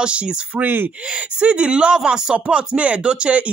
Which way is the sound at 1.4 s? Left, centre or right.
Right.